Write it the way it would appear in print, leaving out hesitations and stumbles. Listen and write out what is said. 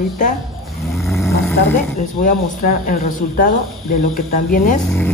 Ahorita, más tarde, les voy a mostrar el resultado de lo que también es.